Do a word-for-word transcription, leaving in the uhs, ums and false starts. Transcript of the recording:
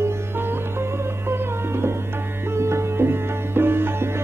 (no speech)